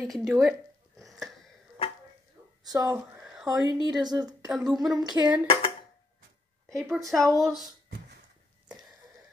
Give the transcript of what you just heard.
You can do it. So all you need is an aluminum can, paper towels.